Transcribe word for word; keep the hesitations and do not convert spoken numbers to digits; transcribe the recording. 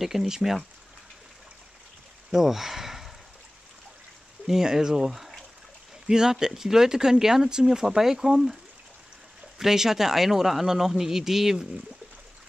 Decke nicht mehr. Ja. Nee, also, wie gesagt, die Leute können gerne zu mir vorbeikommen. Vielleicht hat der eine oder andere noch eine Idee.